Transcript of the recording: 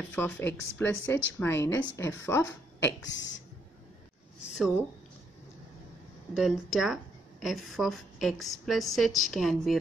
F of x plus h minus f of x. So delta f of x plus h can be